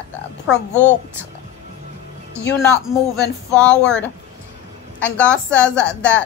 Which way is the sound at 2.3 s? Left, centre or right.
Centre.